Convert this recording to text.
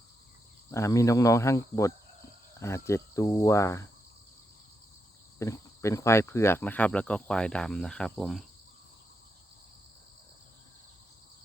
มีน้องๆทั้งหมด7ตัว เป็นควายเผือกนะครับ แล้วก็ควายดำนะครับผม